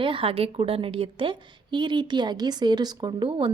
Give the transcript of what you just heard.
ಹಾಗೆ ಕೂಡ ನಡೆಯುತ್ತೆ. ಈ ರೀತಿಯಾಗಿ ಸೇರಿಸ್ಕೊಂಡು ಒಂದು.